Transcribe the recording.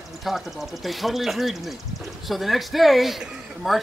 We talked about, but they totally agreed with me. So the next day, the March